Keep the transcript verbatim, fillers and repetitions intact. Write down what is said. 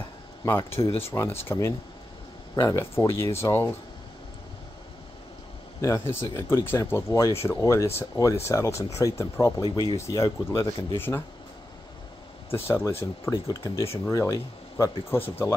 Mark two, this one has come in, around about forty years old. Now, here's a good example of why you should oil your, oil your saddles and treat them properly. We use the Oakwood leather conditioner. This saddle is in pretty good condition really, but because of the